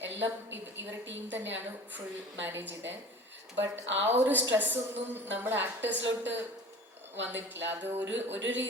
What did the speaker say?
എല്ലാം ഇവരുടെ ടീം തന്നെയാണ് ഫുൾ മാനേജ് ചെയ്തത്. ബട്ട് ആ ഒരു സ്ട്രെസ്സൊന്നും നമ്മുടെ ആക്ടേഴ്സിലോട്ട് വന്നിട്ടില്ല. അത് ഒരു.